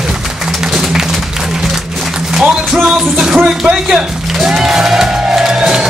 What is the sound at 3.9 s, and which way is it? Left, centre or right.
Music, centre.